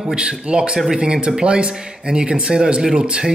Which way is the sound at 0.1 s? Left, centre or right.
Right.